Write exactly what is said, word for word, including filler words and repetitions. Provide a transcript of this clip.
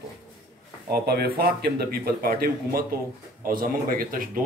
او په وفاق کې هم د پیپل پارټي حکومت او زمونږ پکې تش.